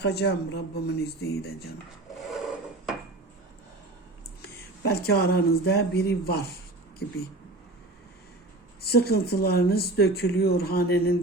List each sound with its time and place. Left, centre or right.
0.0 s speech: left
2.2 s a sound: centre
4.4 s speech: left
8.8 s speech: left